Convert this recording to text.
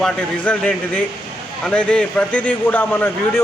వాటి రిజల్ట్ ఏంటిది అనేది ప్రతిదీ కూడా మన వీడియో.